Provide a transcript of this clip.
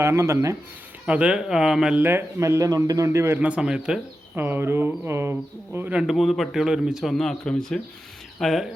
കാരണം തന്നെ അത് മെല്ലെ മെല്ലെ നൊണ്ടി നൊണ്ടി വരുന്ന സമയത്ത് ഒരു 2-3 പട്ടികൾ ഒരുമിച്ച് വന്ന് ആക്രമിച്ച്.